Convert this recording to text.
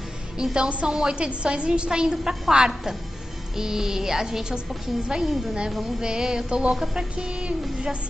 Então são 8 edições e a gente está indo para a quarta. E a gente aos pouquinhos vai indo, né? Vamos ver. Eu tô louca para que já se